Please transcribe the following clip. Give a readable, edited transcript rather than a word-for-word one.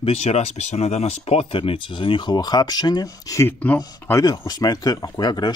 Biće raspisana danas poternica za njihovo hapšenje, hitno. Ajde, ako smete, ako ja grešim.